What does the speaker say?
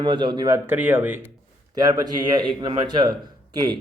Number 14ની વાત કરીએ હવે. ત્યાર પછી અહીંયા 1 નંબર છે કે.